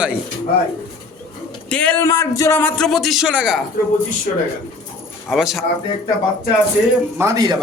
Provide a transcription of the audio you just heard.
ভাই। ভাই। তেল মার্ক জোড়া মাত্র 2500 টাকা। মাত্র 2500 টাকা। আবার সাথে একটা বাচ্চা আছে মাদিরা।